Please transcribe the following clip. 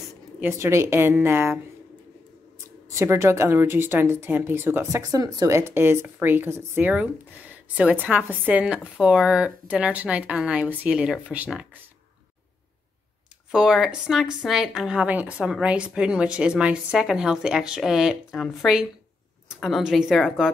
Yesterday in Superdrug, and they reduced down to 10p, so I got 6 of them. So it is free because it's zero. So it's half a sin for dinner tonight, and I will see you later for snacks. For snacks tonight, I'm having some rice pudding, which is my second healthy extra and free. And underneath there, I've got